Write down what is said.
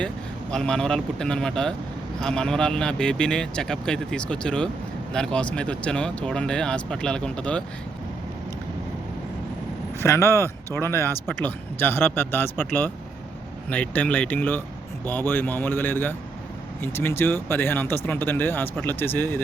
వాళ్ళ మనవరాలు పుట్టిందనమాట. ఆ మనవరాలని, ఆ బేబీని చెకప్కి అయితే తీసుకొచ్చారు. దానికోసం అయితే వచ్చాను. చూడండి హాస్పిటల్ ఎలా ఉంటుందో. ఫ్రెండ్ చూడండి హాస్పిటల్, జహ్రా పెద్ద hospital. Night time లైటింగ్లో బాబోయ్ మామూలుగా లేదుగా. ఇంచుమించు 15 అంతస్తులు ఉంటుందండి హాస్పిటల్ వచ్చేసి. ఇది.